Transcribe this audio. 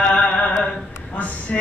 A.